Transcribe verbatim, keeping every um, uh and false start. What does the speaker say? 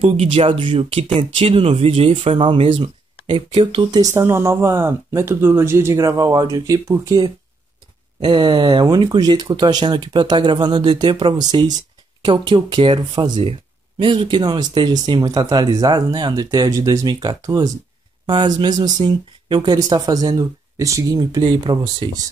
Bug de áudio que tenha tido no vídeo aí, foi mal mesmo. É porque eu tô testando uma nova metodologia de gravar o áudio aqui, porque é o único jeito que eu tô achando aqui pra tá gravando o D T pra vocês, que é o que eu quero fazer. Mesmo que não esteja assim muito atualizado, né? Undertale é de dois mil e quatorze, mas mesmo assim eu quero estar fazendo este gameplay pra vocês.